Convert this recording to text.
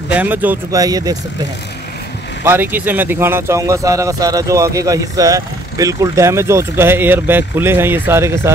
Damage हो चुका है, ये देख सकते हैं। बारीकी से मैं दिखाना चाहूँगा, सारा का सारा जो आगे का हिस्सा है बिल्कुल डैमेज हो चुका है। एयर बैग खुले हैं ये सारे के सारे।